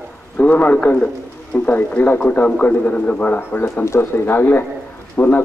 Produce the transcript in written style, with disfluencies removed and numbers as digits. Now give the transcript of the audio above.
Free ಮಾಡ್ಕೊಂಡು ಇಂಥ ಈ ಕ್ರೀಡಾಕೂಟ ಹಮ್ಮಿಕೊಂಡಿದ್ದಾರೆ ಅಂದರೆ ಭಾಳ ಒಳ್ಳೆ ಸಂತೋಷ. ಈಗಾಗಲೇ 3-4.